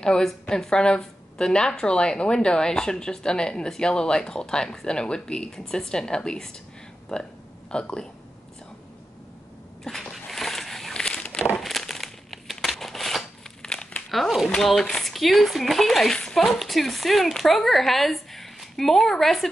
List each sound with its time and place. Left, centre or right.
0.0 s a woman's voice: centre
7.7 s a woman's voice: centre
9.8 s a sound: centre
11.6 s crumpling: centre
13.6 s crumpling: centre
14.1 s speech: centre